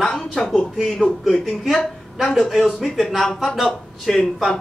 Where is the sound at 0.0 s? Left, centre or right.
Centre.